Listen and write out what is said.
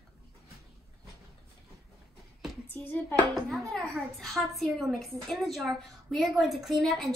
Let's use it by Now that our hot cereal mix is in the jar, we are going to clean up and